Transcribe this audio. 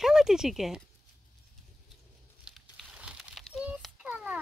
Color did you get? This color.